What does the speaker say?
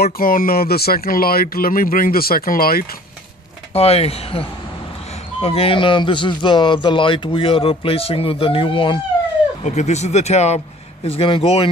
Work on the second light. Let me bring the second light. Hi, again, this is the light we are replacing with the new one. Okay, this is the tab. It's gonna go in.